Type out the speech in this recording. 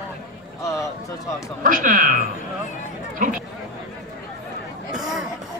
To talk something. First down.